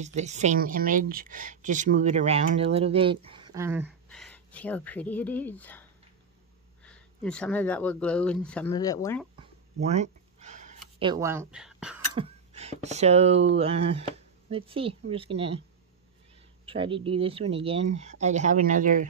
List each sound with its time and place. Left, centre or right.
0.0 s a woman's voice: centre
9.4 s a sound: centre
11.0 s speech: centre
12.2 s a woman's voice: centre
16.6 s a woman's voice: centre